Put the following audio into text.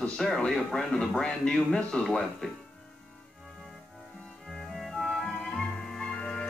Necessarily a friend of the brand new Mrs. Lefty.